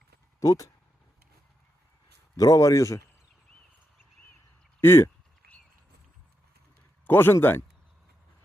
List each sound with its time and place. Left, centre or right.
0.3 s speech: left
2.3 s a man's voice: left
4.8 s speech: left
7.1 s speech: left